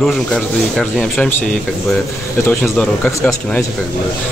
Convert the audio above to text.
Дружим, каждый день общаемся, и как бы это очень здорово. Как в сказке, знаете, как бы.